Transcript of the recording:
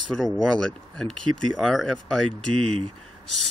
Little wallet and keep the RFID.